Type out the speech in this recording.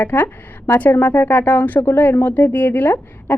রাখা মাছের মাথার কাটা অংশগুলো এর মধ্যে দিয়ে দিলাম।